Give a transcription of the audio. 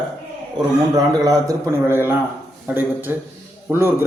ஒரு 3 ஆண்டுகளாக திருப்பணி வேலைகள்லாம் நடைபெற்று உள்ளூர்.